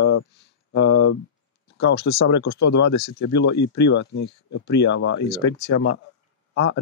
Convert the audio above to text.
Kao što sam rekao, 120 je bilo i privatnih prijava inspekcijama, a